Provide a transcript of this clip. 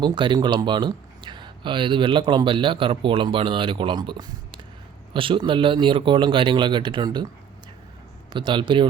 കരിങ്കുളമ്പാണ്. അതായത് വെള്ളക്കുളമ്പല്ല, കറുപ്പ് കുളമ്പാണ്. 4 കുളമ്പ്. പശു നല്ല നീർക്കോളം കാര്യങ്ങളൊക്കെ ഇട്ടിട്ടുണ്ട്. ഇപ്പോൾ താല്പര്യമുള്ള.